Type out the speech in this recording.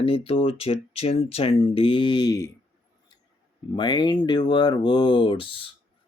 అతనితో చర్చించండి. Mind your words.